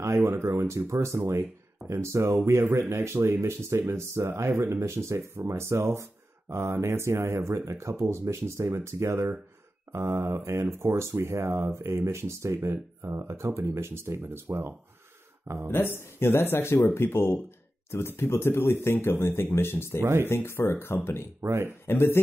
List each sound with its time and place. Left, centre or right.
0.0 s speech: right
15.7 s speech: left
20.0 s speech: right
20.2 s speech: left
21.4 s speech: right
21.8 s speech: left